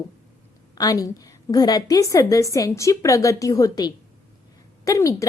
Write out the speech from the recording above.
आणि घरातील सदस्यांची प्रगती होते. तर मित्रांनो.